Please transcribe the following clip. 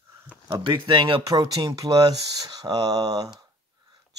A big thing of Protein Plus.